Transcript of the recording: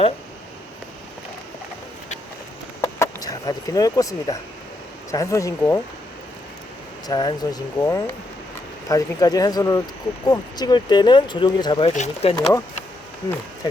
자, 바지핀을 꽂습니다. 자, 한 손 신공. 자, 한 손 신공. 바지핀까지 한 손으로 꽂고 찍을 때는 조종기를 잡아야 되니까요. 자,